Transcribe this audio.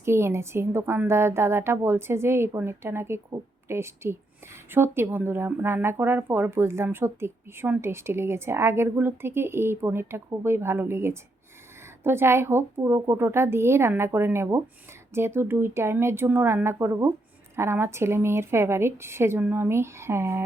এনেছি। দোকানদার দাদাটা বলছে যে এই পনিরটা নাকি খুব টেস্টি। সত্যি বন্ধুরা, রান্না করার পর বুঝলাম সত্যি ভীষণ টেস্টি লেগেছে। আগেরগুলোর থেকে এই পনিরটা খুবই ভালো লেগেছে। তো যাই হোক, পুরো কোটোটা দিয়েই রান্না করে নেব, যেহেতু দুই টাইমের জন্য রান্না করব আর আমার ছেলে মেয়ের ফেভারিট, সেজন্য আমি।